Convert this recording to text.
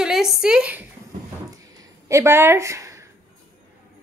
চলে এসছি। এবার।